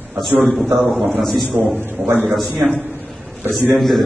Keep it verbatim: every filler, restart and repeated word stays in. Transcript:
Al señor diputado Juan Francisco Ovalle García, presidente de